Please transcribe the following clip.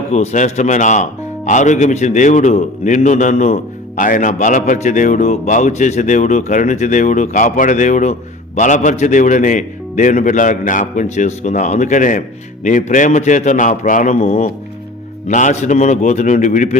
శ్రేష్టమైన ఆరోగ్యం ఇచ్చిన దేవుడు నిన్ను నన్ను ఆయన బలపరిచే దేవుడు, బాగు చేసే దేవుడు, కరుణించే దేవుడు, కాపాడే దేవుడు, బలపరిచే దేవుడని దేవుని బిడ్డల జ్ఞాపకం చేసుకుందాం. అందుకనే నీ ప్రేమ చేత నా ప్రాణము నాశనమున గోతి నుండి విడిపి.